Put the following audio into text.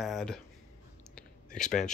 Add expansion.